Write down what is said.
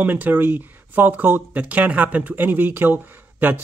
Momentary fault code that can happen to any vehicle that